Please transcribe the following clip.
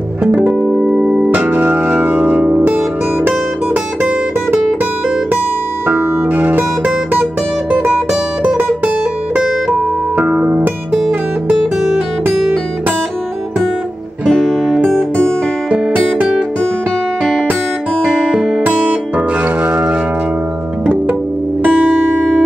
(no speech)